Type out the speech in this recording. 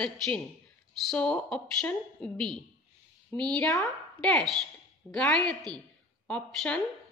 Sachin. So option B. Meera dash Gayati. Option.